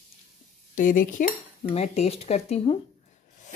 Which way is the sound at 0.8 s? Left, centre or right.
Left.